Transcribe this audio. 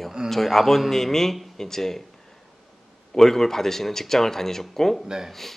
저희 아버님이 이제 월급을 받으시는 직장을 다니셨고 네.